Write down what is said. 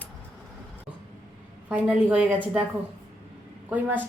Finally হয়ে গেছে, দেখো কই মাছ।